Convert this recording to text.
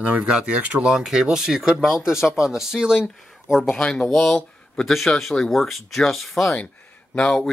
And then we've got the extra long cable, so you could mount this up on the ceiling or behind the wall, but this actually works just fine. Now,